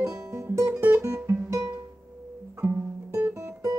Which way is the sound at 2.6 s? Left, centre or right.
Right.